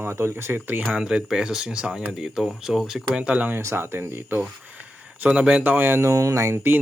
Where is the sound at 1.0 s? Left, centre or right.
Centre.